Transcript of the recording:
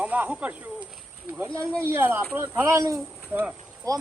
આમાં શું કરશું? ઉઘડ્યા નહીં યાર, આપણે ખરા નહીં. હા.